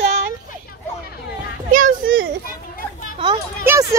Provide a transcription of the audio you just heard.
钥匙，哦，钥匙。